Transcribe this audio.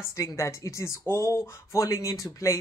That it is all falling into place.